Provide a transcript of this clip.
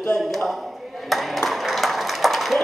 Thank God.